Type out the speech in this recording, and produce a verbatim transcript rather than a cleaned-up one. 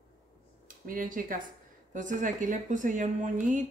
Miren, chicas, entonces aquí le puse ya un moñito.